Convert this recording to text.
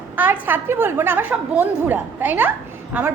আর ছাত্রী বলবো না, আমার সব বন্ধুরা, তাই না? আমার।